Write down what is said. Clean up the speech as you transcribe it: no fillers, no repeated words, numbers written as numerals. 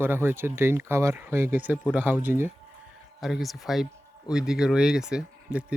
করা হয়েছে, drain cover হয়ে গেছে পুরো হাউজিংয়ে। আরও কিছু পাইপ ওই দিকে রয়ে গেছে দেখতে।